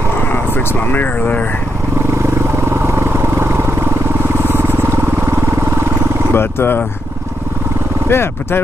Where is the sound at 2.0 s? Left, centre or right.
Right.